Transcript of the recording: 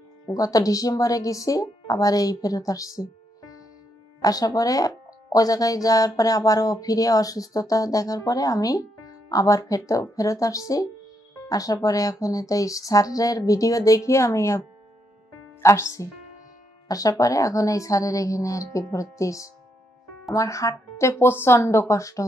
গত ডিসেম্বরে গেছি, আবার এই ফেরত আসছি। আসার পরে ওই জায়গায় যাওয়ার পরে আবারও ফিরে অসুস্থতা দেখার পরে আমি আবার ফেরত আসছি। আসার পরে এখন তো এই স্যারের ভিডিও দেখে আমি আসছি। আসার পরে এখন এই স্যারের এখানে আর কি ভর্তি। আমার হাঁটতে প্রচন্ড কষ্ট।